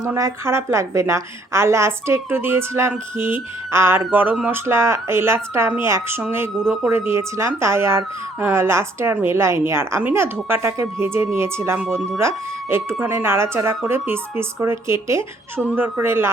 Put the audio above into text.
মনে হয় খারাপ লাগবে না। আর লাস্টে একটু দিয়েছিলাম ঘি আর গরম মশলা, এলাচটা আমি একসঙ্গে গুঁড়ো করে দিয়েছিলাম, তাই আর লাস্টে আর মেলাইনি। আর আমি না ধোকাটাকে ভেজে নিয়েছিলাম বন্ধুরা, একটুখানি নাড়াচাড়া করে পিস পিস করে কেটে সুন্দর করে।